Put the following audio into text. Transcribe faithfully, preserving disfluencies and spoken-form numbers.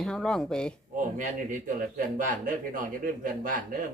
เฮาล่องไป โอ้แม่นนี่ดีตัวละเพื่อนบ้านเด้อพี่น้องอย่าลืมเพื่อนบ้านเด้อ